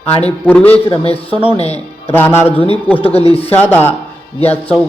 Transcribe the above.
आणि पूर्वेश रमेश सोनवणे, राहणार जुनी पोस्ट गल्ली, शहादा या.